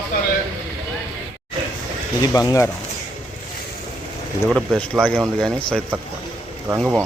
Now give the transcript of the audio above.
ఇది బంగారం. ఇది కూడా బెస్ట్ లాగే ఉంది కానీ సైజ్ తక్కువ, రంగు బాగుంది.